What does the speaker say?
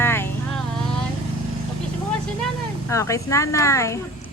Hi. Kiss mo nga si nanay. Oh, kiss nanay.